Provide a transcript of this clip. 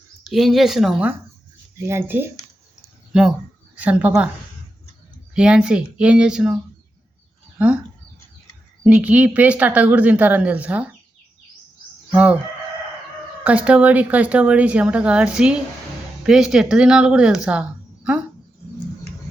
ఏం చేస్తున్నావమ్మా రియాన్సీ? మో సన్ పాపా రియాన్సీ, ఏం చేస్తున్నావు? నీకు ఈ పేస్ట్ అట్ట కూడా తింటారని తెలుసా? ఓ కష్టపడి కష్టపడి చెమట కార్చి పేస్ట్ ఎట్ట తినాలో కూడా తెలుసా?